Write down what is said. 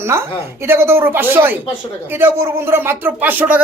না? হ্যাঁ। এটা কত পড়বে? 500? 500 টাকা। এটাও পড়বে বন্ধুরা মাত্র 500 টাকা।